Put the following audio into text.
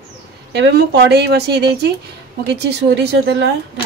ଏବେ ମୁଁ କଡ଼େଇ ବସେଇ ଦେଇଛି। ମୁଁ କିଛି ସୋରିଷ ତେଲ।